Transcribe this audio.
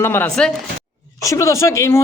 Number আছে। সুপ্রিয় দর্শক, এই মুহূর্তে।